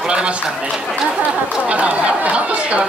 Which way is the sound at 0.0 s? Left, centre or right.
Right.